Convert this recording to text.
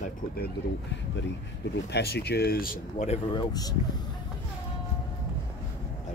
They put their little passages and whatever else. They